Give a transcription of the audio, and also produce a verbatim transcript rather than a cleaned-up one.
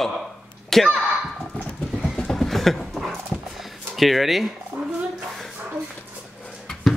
Kennel. Okay, ready? Mm-hmm.